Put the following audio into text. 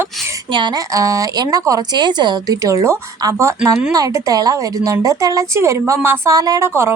ഞാൻ എണ്ണ കുറച്ചേ ചേർത്തിട്ടുള്ളൂ. അപ്പോൾ നന്നായിട്ട് തിള വരുന്നുണ്ട്. തിളച്ച് വരുമ്പോൾ മസാലയുടെ കുറവ്.